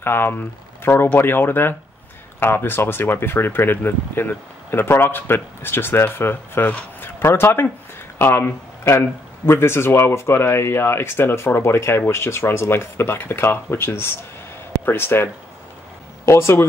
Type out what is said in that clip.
throttle body holder there. This obviously won't be 3D printed in the product, but it's just there for prototyping. And with this as well, we've got a extended throttle body cable which just runs the length of the back of the car, which is pretty standard. Also with